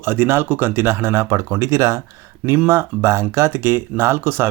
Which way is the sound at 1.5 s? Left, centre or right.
Right.